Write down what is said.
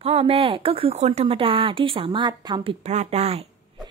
พ่อแม่ก็คือคนธรรมดาที่สามารถทำผิดพลาดได้